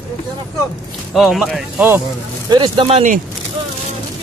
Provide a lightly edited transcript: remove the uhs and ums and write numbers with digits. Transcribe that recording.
Oh, where is the money?